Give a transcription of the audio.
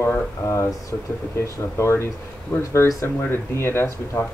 Certification authorities. It works very similar to DNS. We talked